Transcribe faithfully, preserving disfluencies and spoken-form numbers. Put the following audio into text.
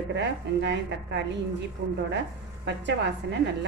இருக்கிற வெங்காயம், தக்காளி, இஞ்சி பூண்டோட பச்சை வாசனை நல்லா.